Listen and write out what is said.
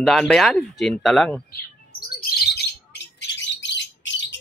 Daan ba yan? Cinta lang.